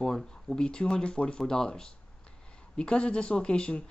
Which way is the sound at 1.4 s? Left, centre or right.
Centre.